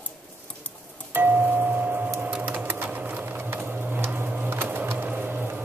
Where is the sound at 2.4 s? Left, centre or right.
Right.